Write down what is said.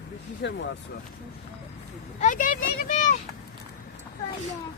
Bir şişe mi var su? Ödevlerimi söyle.